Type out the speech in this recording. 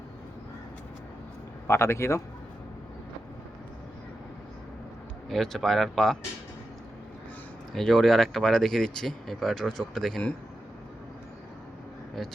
পাটা দেখিয়ে দাও। এই হচ্ছে পায়রার পা। এই যে ওর আর একটা পায়রা দেখিয়ে দিচ্ছি, এই পায়রাটারও চোখটা দেখে নিন। এই হচ্ছে।